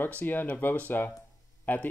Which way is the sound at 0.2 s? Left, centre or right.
Left.